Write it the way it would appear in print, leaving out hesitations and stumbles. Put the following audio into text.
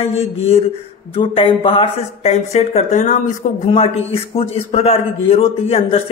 ये गियर जो टाइम बाहर से टाइम सेट करते हैं ना हम, इसको घुमा के इस कुछ इस प्रकार की गियर होती है, अंदर से।